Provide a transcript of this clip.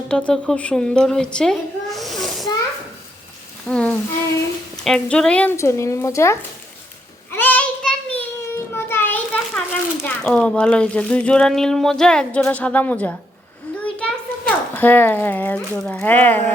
এটা তো খুব সুন্দর হয়েছে। এক জোড়াই আনছো নীল মোজা? আরে এইটা নীল মোজা, এইটা সাদা মোজা। ও ভালো হয়েছে, দুই জোড়া নীল মোজা, এক জোড়া সাদা মোজা। দুইটা আছে তো? হ্যাঁ হ্যাঁ, এক জোড়া, হ্যাঁ।